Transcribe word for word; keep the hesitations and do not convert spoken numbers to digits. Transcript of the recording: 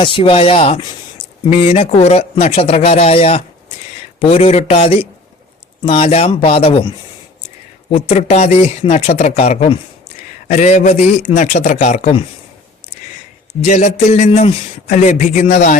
ശിവായ. മീനക്കൂറ് നക്ഷത്രക്കാരായ പൂരുരുട്ടാതി നാലാം പാദവും ഉതൃട്ടാതി നക്ഷത്രക്കാർക്കും രേവതി നക്ഷത്രക്കാർക്കും ജലത്തിൽ നിന്നും ലഭിക്കുന്നതായ.